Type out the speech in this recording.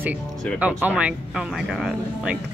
See, oh my god. Like.